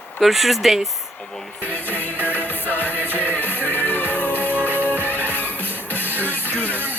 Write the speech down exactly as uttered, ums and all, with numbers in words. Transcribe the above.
Görüşürüz Deniz. Obamız.